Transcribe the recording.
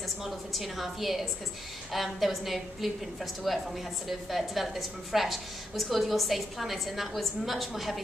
Model for 2.5 years, because there was no blueprint for us to work from. We had sort of developed this from fresh, was called Your Safe Planet, and that was much more heavily